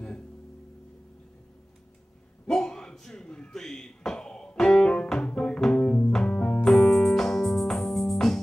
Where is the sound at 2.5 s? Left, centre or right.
Centre.